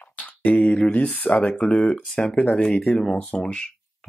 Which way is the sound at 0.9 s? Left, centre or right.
Left.